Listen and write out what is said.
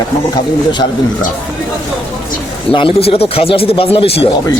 এক নম্বর খাদ্য 350 টাকা। না, আমি কইছি এটা তো খাজনার সাথে বাজনা বেশি হয়। তবেই।